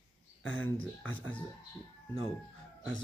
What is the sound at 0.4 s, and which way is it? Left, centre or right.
Speech, left.